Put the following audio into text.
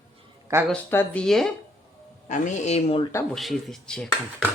কাগজটা দিয়ে আমি এই মোলটা বসিয়ে দিচ্ছি এখন।